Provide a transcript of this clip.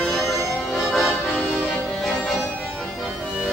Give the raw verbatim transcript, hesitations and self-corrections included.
(no speech)